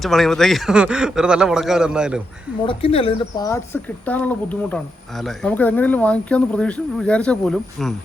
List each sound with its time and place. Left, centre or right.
0.0 s speech: centre
2.6 s speech: centre